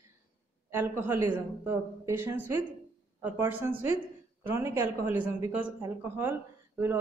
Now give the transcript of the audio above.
Alcoholism, patients with or persons with chronic alcoholism, because alcohol will